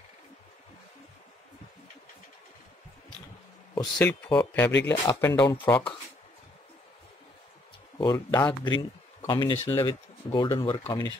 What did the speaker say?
ஒரு silk ஃபேப்ரிக்கில் up and down frock, ஒரு dark green காம்பினேஷனில் with golden work combination.